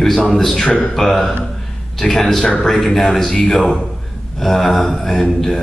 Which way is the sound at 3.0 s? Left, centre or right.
Centre.